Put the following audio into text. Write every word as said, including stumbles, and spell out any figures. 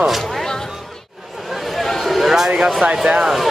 They're riding upside down.